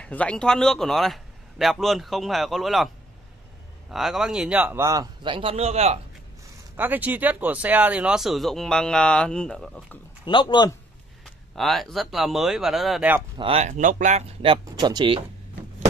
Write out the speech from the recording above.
Rãnh thoát nước của nó này, đẹp luôn, không hề có lỗi lầm. Đấy, các bác nhìn nhá, và rãnh thoát nước ấy ạ. Các cái chi tiết của xe thì nó sử dụng bằng nốc luôn. Đấy, rất là mới và rất là đẹp. Đấy, nốc lác đẹp chuẩn chỉ.